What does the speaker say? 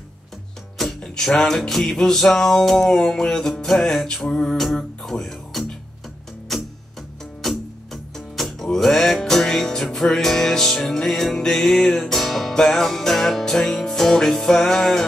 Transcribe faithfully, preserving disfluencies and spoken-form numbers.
and trying to keep us all warm with a patchwork quilt. Well, that Great Depression ended about nineteen forty-five.